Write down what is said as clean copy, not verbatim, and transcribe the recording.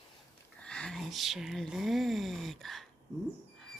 Hi, Sherlock.